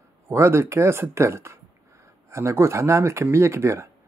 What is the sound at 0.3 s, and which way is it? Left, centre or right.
A man's voice, right.